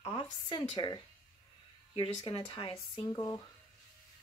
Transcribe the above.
Off center, you're just going to tie a single